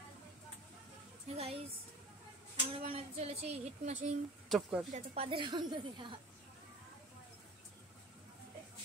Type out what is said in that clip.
Guys, আমরা বানাতে চলেছি হিট মেশিন। চুপ কর। যাতে পাদের গন্ধ দেওয়া হয়।